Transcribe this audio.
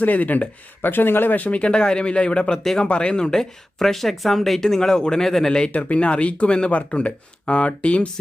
ചെയ്തിട്ടുണ്ട്. പക്ഷേ നിങ്ങൾ വിഷമിക്കേണ്ട കാര്യമില്ല. ഇവിടെ പ്രത്യേകം പറയുന്നുണ്ട്, fresh exam date നിങ്ങൾ ഉടനെ തന്നെ ലേറ്റർ പിന്നെ അറിയിക്കുമെന്ന് പറഞ്ഞിട്ടുണ്ട്. ടീം.